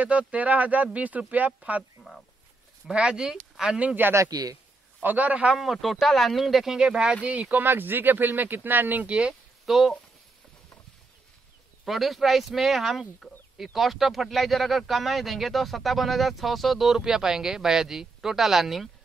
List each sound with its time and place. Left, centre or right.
0.0 s speech: right
2.9 s speech: centre
3.8 s speech: right
4.3 s speech: right
5.0 s speech: right
5.5 s speech: centre; by 7.6 s right
7.6 s speech: right
9.7 s speech: centre
11.8 s speech: centre
13.2 s chicken: centre
13.7 s speech: centre